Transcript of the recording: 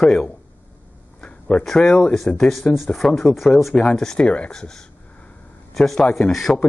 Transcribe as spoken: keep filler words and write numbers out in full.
Trail, where trail is the distance the front wheel trails behind the steer axis. Just like in a shopping